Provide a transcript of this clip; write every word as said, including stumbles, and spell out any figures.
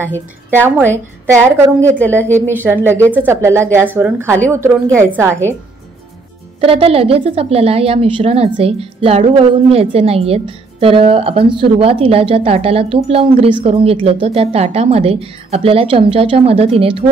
नाहीत. त्यामुळे तयार करून घेतलेलं हे मिश्रण लगेचच आपल्याला गॅसवरून खाली उतरून घ्यायचं आहे. तर आता लगेचच आपल्याला या मिश्रणाचे लाडू वळवून घ्यायचे नाहीयेत. तर आपण सुरुवातीला ज्या ताटाला तूप लावून ग्रीस करून घेतलं होतं त्या ताटामध्ये आपल्याला चमच्याच्या मदतीने थोडं